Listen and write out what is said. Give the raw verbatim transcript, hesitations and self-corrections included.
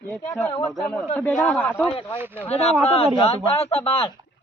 એ જ છે. બે જણા વાતો બે જણા વાતો કરી આ તો. બાર.